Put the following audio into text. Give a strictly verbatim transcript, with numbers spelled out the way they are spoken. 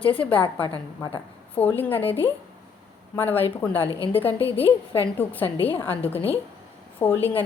వచ్చేసి back part అనమాట. Folding అనేది మన వైపుకు ఉండాలి, ఎందుకంటే ఇది ఫ్రంట్ హుక్స్ అండి, అందుకని ఫోల్డింగ్.